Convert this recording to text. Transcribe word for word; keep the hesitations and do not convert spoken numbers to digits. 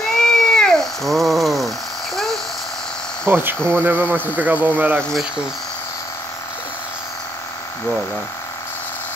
Oh. Po, që ku më neve ma se të ka bo merak me shku. Bo, la.